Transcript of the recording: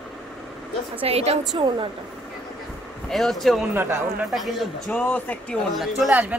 আচ্ছা, এটা হচ্ছে ওড়নাটা। এই হচ্ছে ওড়নাটা। ওড়নাটা কিন্তু জোস একটি ওড়না। চলে আসবেন।